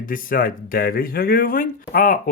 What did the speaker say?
59 гривень. А